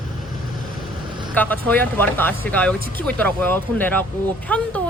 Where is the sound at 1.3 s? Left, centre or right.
Centre.